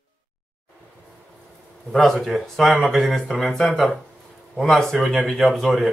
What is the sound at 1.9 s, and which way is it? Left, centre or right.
Speech, centre.